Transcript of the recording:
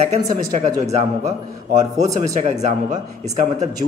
Second semester का जो exam होगा और फोर्थ सेमेस्टर का एग्जाम होगा, इसका मतलब।